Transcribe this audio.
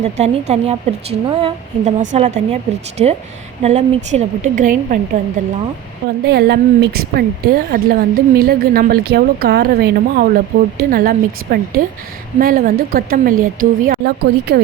இந்த தண்ணி தனியாக பிரிச்சுன்னா இந்த மசாலா தனியாக பிரிச்சுட்டு நல்லா மிக்சியில் போட்டு கிரைண்ட் பண்ணிட்டு வந்துடலாம். இப்போ வந்து எல்லாமே மிக்ஸ் பண்ணிட்டு அதில் வந்து மிளகு நம்மளுக்கு எவ்வளோ காரம் வேணுமோ அவ்வளோ போட்டு நல்லா மிக்ஸ் பண்ணிட்டு மேலே வந்து கொத்தமல்லியை தூவி நல்லா கொதிக்க.